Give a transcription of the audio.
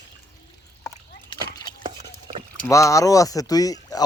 বা আরও আছে, তুই।